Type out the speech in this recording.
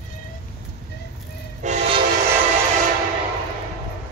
(no speech)